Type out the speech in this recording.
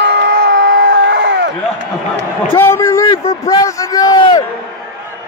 Yeah. Tommy Lee for president!